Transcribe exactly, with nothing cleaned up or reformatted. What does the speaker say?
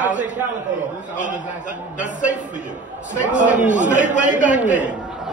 Say Calico though. Uh, that, that's safe for you. Stay, stay, stay way back there.